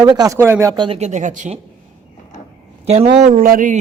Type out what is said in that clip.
কাজ করে আমি আপনাদেরকে দেখাচ্ছি কেন রোলারের।